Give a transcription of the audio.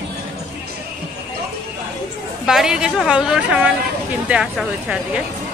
বাড়ির কিছু house hold সামান কিনতে আসা হয়েছে আজকে।